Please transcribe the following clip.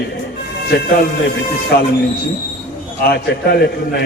చట్టాలు ఉన్నాయి బ్రిటిష్ కాలం నుంచి. ఆ చట్టాలు ఎట్లున్నాయి?